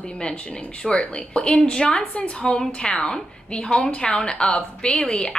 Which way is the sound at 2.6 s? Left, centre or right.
Centre.